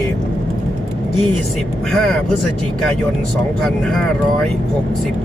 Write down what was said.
25 พฤศจิกายน 2560